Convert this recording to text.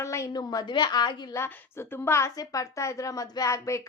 ಇನ್ನು ಮದುವೆ ಆಗಿಲ್ಲ. ಸೊ ತುಂಬಾ ಆಸೆ ಪಡ್ತಾ ಇದ್ರ ಮದ್ವೆ ಆಗ್ಬೇಕು.